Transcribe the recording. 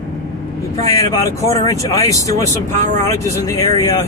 We probably had about a quarter inch of ice. There was some power outages in the area.